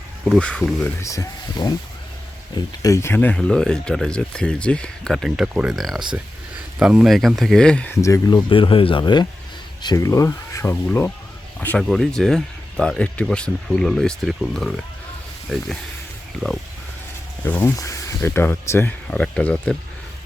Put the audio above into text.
পুরুষ ফুল বের হয়েছে। এবং এইখানে হলো এইটার এই যে 3G কাটিংটা করে দেয়া আছে। তার মানে এখান থেকে যেগুলো বের হয়ে যাবে সেগুলো সবগুলো আশা করি যে তার 80% ফুল হলো স্ত্রী ফুল ধরবে। এই যে লাউ, এবং এটা হচ্ছে আর একটা জাতের।